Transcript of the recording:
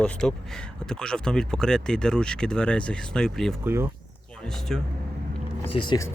Доступ. А також автомобіль покритий, де ручки дверей захисною плівкою повністю. Зі всіх.